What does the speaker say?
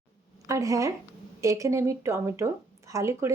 আর হ্যাঁ, এখানে আমি টমেটো ফালি করে।